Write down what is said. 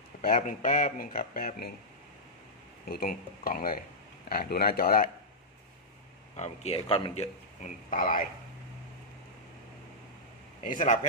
แป๊บหนึ่งแป๊บหนึ่งครับ แป๊บหนึ่ง ดูตรงกล่องเลย ดูหน้าจอได้ เมื่อกี้ไอคอนมันเยอะ มันตาลาย อันนี้สลับแค่